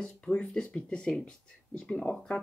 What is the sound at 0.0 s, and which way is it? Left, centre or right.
Speech, centre.